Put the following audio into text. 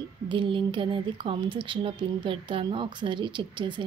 దీని లింక్ అనేది కామెంట్ సెక్షన్లో పిన్ పెడతాను, ఒకసారి చెక్ చేసేయండి.